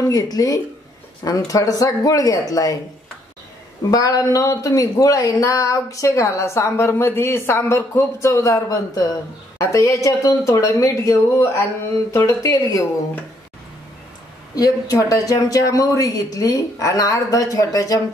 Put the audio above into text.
घेतली आणि थोडासा गुळ घेतलाय. बाळांनो, तुम्ही गुळ आहे ना अवश्य घाला सांबार मध्ये, सांबार खूप चवदार बनतं. आता याच्यातून थोडं मीठ घेऊ आणि थोडं तेल घेऊ. एक छोटा चमचा मोहरी घेतली आणि अर्धा छोटा चमचा.